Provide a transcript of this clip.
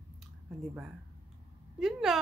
Ah, diba? Yun lang.